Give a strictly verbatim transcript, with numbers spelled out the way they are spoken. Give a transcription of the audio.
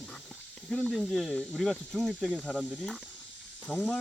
그런데 이제 우리 같이 중립적인 사람들이 정말.